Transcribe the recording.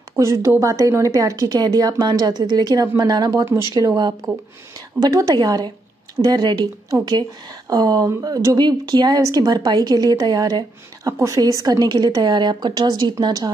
कुछ दो बातें इन्होंने प्यार की कह दी, आप मान जाते थे, लेकिन अब मनाना बहुत मुश्किल होगा आपको, बट वो तैयार है, they are ready. Okay, जो भी किया है उसकी भरपाई के लिए तैयार है, आपको फेस करने के लिए तैयार है, आपका ट्रस्ट जीतना चाह।